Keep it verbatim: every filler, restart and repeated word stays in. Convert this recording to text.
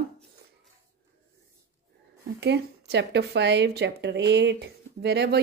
Okay, chapter five, chapter eight, wherever.